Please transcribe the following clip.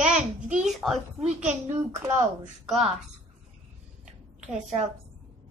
Again, these are freaking new clothes. Gosh. Okay, so.